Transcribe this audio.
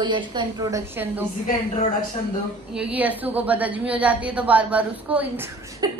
यश का इंट्रोडक्शन दो। इसी का इंट्रोडक्शन दो। क्योंकि यशु को बदहजमी हो जाती है तो बार बार उसको।